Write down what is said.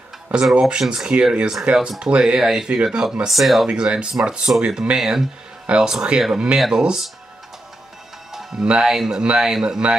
Other options here is how to play. I figured out myself because I'm smart Soviet man. I also have medals. 9, 9, 9.